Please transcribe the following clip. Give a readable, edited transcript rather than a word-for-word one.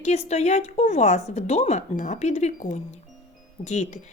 Які стоять у вас вдома на підвіконні. Діти,